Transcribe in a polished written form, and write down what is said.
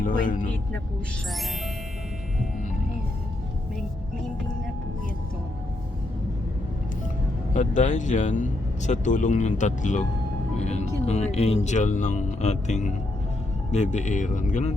Lord, no? 0.8 na po siya. Ayan. May imbing na po ito. At dahil yan, sa tulong yung tatlo, ayan, ang angel ng ating baby Aaron. Ganun.